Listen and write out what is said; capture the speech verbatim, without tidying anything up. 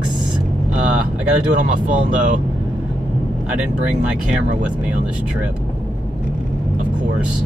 Uh, I gotta do it on my phone though. I didn't bring my camera with me on this trip, of course.